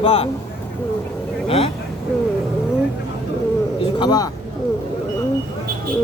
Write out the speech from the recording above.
বা হ্যাঁ, কিছু খাবা?